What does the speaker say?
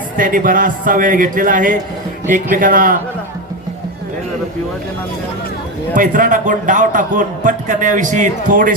त्यांनी बराचसा वेळ घेतलेला आहे. एकमेकांना पैत्रा टाकून, डाव टाकून पट करण्याविषयी थोडे.